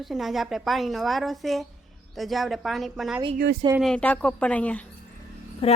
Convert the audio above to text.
છે ને આજે આપણે પાણીનો વારો છે, તો જો આપણે પાણી પણ આવી ગયું છે ને ટાંકો પણ અહીંયા.